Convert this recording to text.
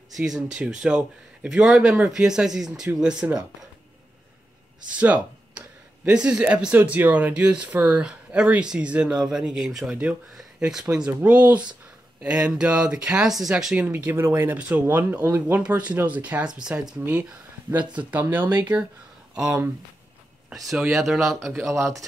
Season 2. So, if you are a member of PSI Season 2, listen up. So, this is episode 0, and I do this for every season of any game show I do. It explains the rules, and the cast is actually going to be given away in episode 1. Only one person knows the cast besides me, and that's the thumbnail maker. So yeah, they're not allowed to